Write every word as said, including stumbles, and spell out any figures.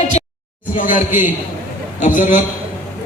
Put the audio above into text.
రావు గారికి అబ్జర్వర్.